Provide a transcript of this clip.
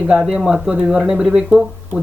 ಗಾದೆಯ ಮಹತ್ವದ ವಿವರಣೆ ಬರೀಬೇಕು.